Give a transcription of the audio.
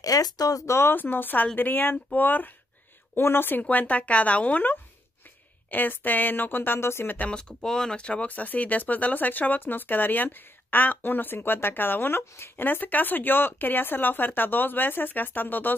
Estos dos nos saldrían por 1.50 cada uno. No contando si metemos cupón o extra bucks así. Después de los extra bucks nos quedarían a 1.50 cada uno. En este caso yo quería hacer la oferta dos veces, gastando dos.